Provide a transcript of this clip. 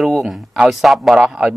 រួងឲ្យសប្បុរសឲ្យ។